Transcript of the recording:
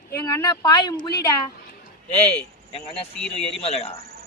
எங்க அண்ணா பாயும் புலிடா. ஏய், எங்க அண்ணன் சீரு எரிமலைடா.